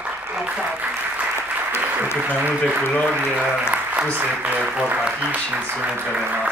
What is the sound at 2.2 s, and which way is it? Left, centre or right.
Speech, right.